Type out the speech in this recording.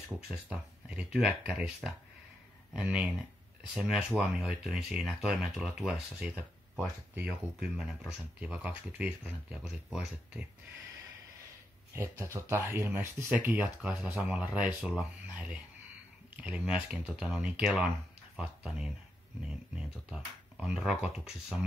Keskuksesta, eli työkkäristä, niin se myös huomioituin siinä toimeentulotuessa. Siitä poistettiin joku 10% vai 25%, kun siitä poistettiin. Että ilmeisesti sekin jatkaa sillä samalla reissulla, eli myöskin Kelan fatta niin on rokotuksissa.